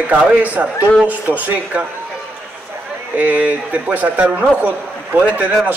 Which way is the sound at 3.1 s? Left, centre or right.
Right.